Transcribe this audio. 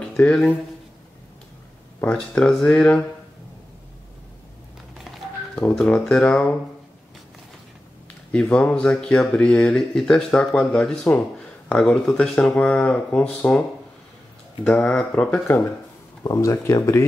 Dele, parte traseira, outra lateral, e vamos aqui abrir ele e testar a qualidade de som. Agora eu estou testando com o som da própria câmera. Vamos aqui abrir.